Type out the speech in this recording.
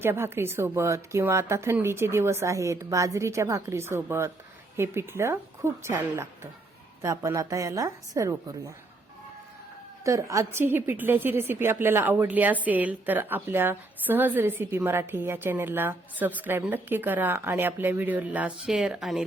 भाकरीसोबत किंवा आता थंडीचे दिवस आहेत, बाजरीच्या भाकरीसोबत हे पिठलं खूप छान लागतं. तर आपण आता याला सर्व करूया. तर आजची ही पिठल्याची रेसिपी आपल्याला आवडली असेल तर आपल्या सहज रेसिपी मराठी या चॅनेलला सबस्क्राईब नक्की करा आणि आपल्या व्हिडिओला शेअर आणि